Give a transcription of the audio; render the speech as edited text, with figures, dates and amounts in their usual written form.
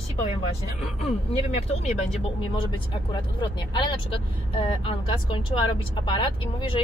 Ci powiem właśnie, nie wiem, jak to u mnie będzie, bo u mnie może być akurat odwrotnie, ale na przykład Anka skończyła robić aparat i mówi, że